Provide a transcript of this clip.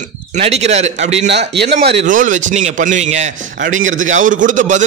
நடிக்கிறாரு அப்படின்னா என்ன மாதிரி ரோல் வச்சு நீங்கள் பண்ணுவீங்க அப்படிங்கிறதுக்கு அவர் கொடுத்த பதில்.